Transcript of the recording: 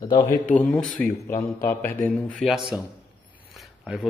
Dar o retorno nos fios, para não estar perdendo fiação. Aí vou